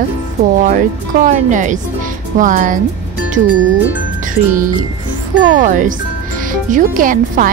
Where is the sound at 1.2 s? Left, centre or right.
Right.